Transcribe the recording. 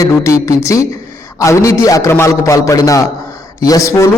duty ఇప్పించి అవినీతి అక్రమాలకు పాల్పడిన ఎస్ఓలు,